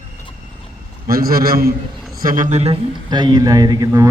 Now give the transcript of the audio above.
മത്സരം സമനില ടൈയിലായിരിക്കുന്നു.